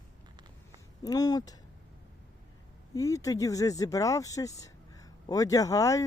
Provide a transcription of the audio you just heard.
Ну от. І тоді вже зібравшись, одягаю.